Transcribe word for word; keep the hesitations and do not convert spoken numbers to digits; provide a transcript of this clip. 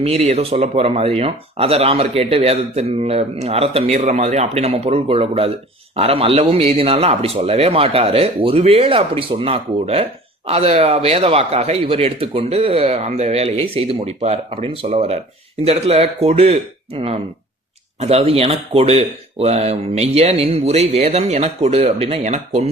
மீறி ஏதோ சொல்ல போற மாதிரியும், அதை ராமர் கேட்டு வேதத்தின் அறத்தை மீறுற மாதிரியும் அப்படி நம்ம பொருள் கொள்ளக்கூடாது. அறம் அல்லவும் எய்தினால்னா அப்படி சொல்லவே மாட்டாரு. ஒருவேளை அப்படி சொன்னா கூட அதை வேத வாக்காக இவர் எடுத்துக்கொண்டு அந்த வேலையை செய்து முடிப்பார் அப்படின்னு சொல்ல வர்றார். இந்த இடத்துல கொடு, அதாவது எனக்கு கொடு, மெய்ய நின் உரை வேதம் எனக் கொடு அப்படின்னா எனக்கு.